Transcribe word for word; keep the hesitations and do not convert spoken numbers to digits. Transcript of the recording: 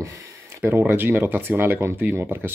per un regime rotazionale continuo, perché.